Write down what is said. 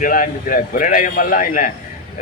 பிரளயமெல்லாம் என்ன?